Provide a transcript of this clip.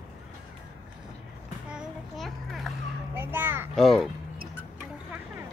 ඔව්.